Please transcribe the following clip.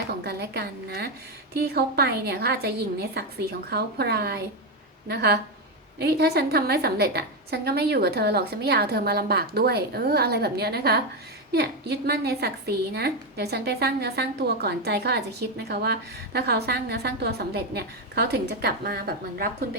ของกันและกันนะ ที่เขาไปเนี่ยเขาอาจจะหยิ่งในศักดิ์ศรีของเขา pride นะคะเอ้ยถ้าฉันทำไม่สำเร็จอ่ะ ฉันก็ไม่อยู่กับเธอหรอก ฉันไม่อยากเอาเธอมาลำบากด้วย เออ อะไรแบบเนี้ยนะคะ เนี่ยยึดมั่นในศักดิ์ศรีนะ เดี๋ยวฉันไปสร้างเนื้อสร้างตัวก่อนใจเขาอาจจะคิดนะคะว่า ถ้าเขาสร้างเนื้อสร้างตัวสำเร็จเนี่ยเขาถึงจะกลับมาแบบเหมือนรับคุณไป